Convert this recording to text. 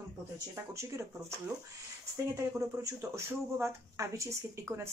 Poteče, tak určitě doporučuju. Stejně tak jako doporučuji to ošroubovat a vyčistit i konec.